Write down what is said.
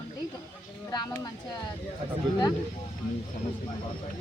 ఉండి గ్రామం మంచిగా చూసుకుంటా.